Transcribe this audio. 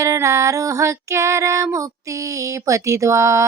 ಶರಣರು ಹೊಕ್ಕ್ಯಾರ ಮುಕ್ತಿ ಪತಿದ್ವಾರ.